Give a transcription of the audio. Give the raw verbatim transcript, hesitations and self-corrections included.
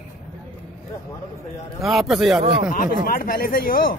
हाँ आपका सही आ रहा है। आप स्मार्ट पहले से ही हो।